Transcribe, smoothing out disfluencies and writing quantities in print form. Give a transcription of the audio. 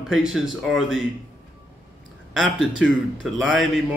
Patience are the aptitude to lie.